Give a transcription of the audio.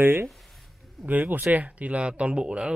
Ghế của xe thì là toàn bộ đã.